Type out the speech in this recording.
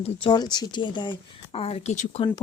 জল ছিটিয়ে দেয়। আর কিছুক্ষণ।